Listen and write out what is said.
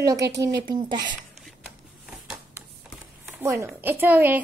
Lo que tiene pintar. Bueno, esto lo voy a dejar.